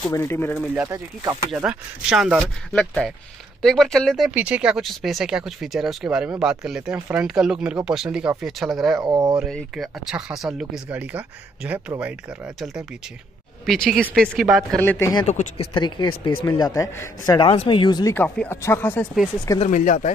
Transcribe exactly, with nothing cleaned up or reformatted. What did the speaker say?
Vanity mirror मिल जाता है जो कि काफ़ी ज़्यादा शानदार लगता है। तो एक बार चल लेते हैं पीछे क्या कुछ स्पेस है, क्या कुछ फीचर है, उसके बारे में बात कर लेते हैं। फ्रंट का लुक मेरे को पर्सनली काफ़ी अच्छा लग रहा है और एक अच्छा खासा लुक इस गाड़ी का जो है प्रोवाइड कर रहा है। चलते हैं पीछे। पीछे की स्पेस की बात कर लेते हैं तो कुछ इस तरीके का स्पेस मिल जाता है। सेडान्स में यूजली काफ़ी अच्छा खासा स्पेस इसके अंदर मिल जाता है।